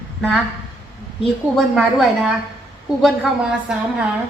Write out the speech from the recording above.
นะ มีคู่เบิ้ลมาด้วยนะ คู่เบิ้ลเข้ามาสามหาง